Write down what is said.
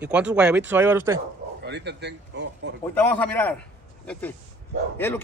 ¿Y cuántos guayabitos se va a llevar usted? Ahorita tengo. Ahorita vamos a mirar. Este es lo que